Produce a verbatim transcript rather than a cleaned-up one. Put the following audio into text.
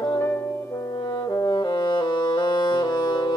(no speech)